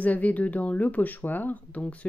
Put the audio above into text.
Vous avez dedans le pochoir, donc